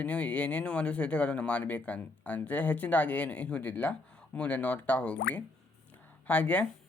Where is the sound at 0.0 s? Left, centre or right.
Centre.